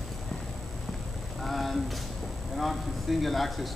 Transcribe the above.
And an single axis.